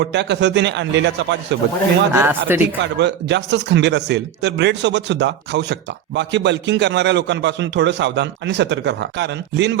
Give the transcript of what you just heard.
मोठ्या कसरतीने आणलेल्या चपातीसोबत किंवा जर आर्थिक पाठबळ जास्तच खंबीर असेल तर ब्रेड सोबत सुद्धा खाऊ शकता. बाकी बल्किंग करणाऱ्या लोकांपासून थोडं सावधान आणि सतर्क राहा, कारण लीन.